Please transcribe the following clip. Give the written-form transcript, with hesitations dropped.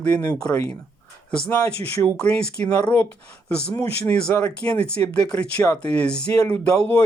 Україна. Знаючи, що український народ змучений зараз кинеться і буде кричати: "Зелю долой".